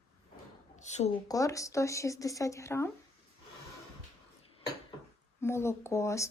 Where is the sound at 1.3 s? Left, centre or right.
Centre.